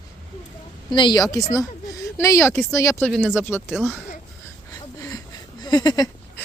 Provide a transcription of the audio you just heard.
Неякісно. Неякісно, я б тобі не заплатила.